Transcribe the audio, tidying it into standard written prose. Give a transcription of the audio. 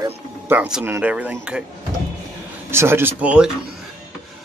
I'm bouncing into everything. Okay. So I just pull it.